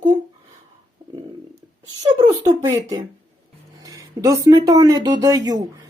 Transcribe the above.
Щоб розтопити. До сметани додаю.